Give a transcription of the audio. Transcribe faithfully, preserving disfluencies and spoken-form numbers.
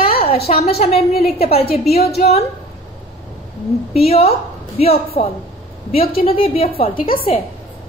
সামনাসামনি এমনি লিখতে পারি যে বিয়োজন বিয়োগ বিয়োগফল, বিয়োগ চিহ্ন দিয়ে বিয়োগফল, ঠিক আছে?